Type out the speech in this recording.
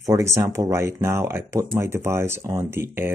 For example, right now I put my device on the